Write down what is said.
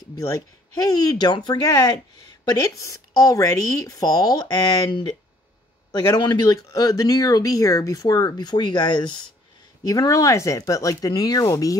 Be like, hey, don't forget. But it's already fall, and like, I don't want to be like, the new year will be here before you guys even realize it. But like, the new year will be